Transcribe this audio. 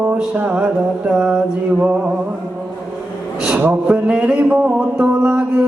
সারাটা জীবন স্বপ্নের মতো লাগে।